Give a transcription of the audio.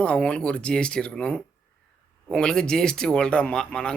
அவங்களுக்கு ஒரு ஜிஎஸ்டி இருக்கணும். உங்களுக்கு ஜிஎஸ்டி ஹோல்டராக நாங்கள்.